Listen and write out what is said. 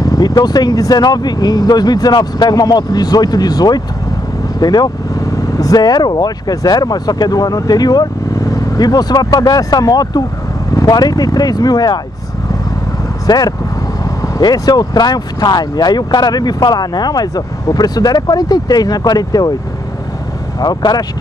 Então você em 2019 você pega uma moto 18, 18, entendeu? Zero, lógico que é zero, mas só que é do ano anterior. E você vai pagar essa moto 43 mil reais, certo? Esse é o Triumph Time. Aí o cara vem me falar: não, mas o preço dela é 43, não é 48. Aí o cara acha que